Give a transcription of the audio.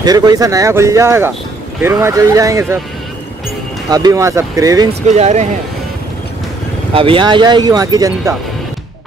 फिर कोई सा नया खुल जाएगा, फिर वहाँ चल जाएंगे सब। अभी वहाँ सब क्रेविंग्स पे जा रहे हैं, अब यहाँ आ जाएगी वहाँ की जनता।